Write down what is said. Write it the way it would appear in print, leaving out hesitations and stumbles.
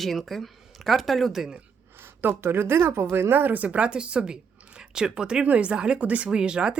Жінки, карта людини. Тобто людина повинна розібратись в собі, чи потрібно їй взагалі кудись виїжджати.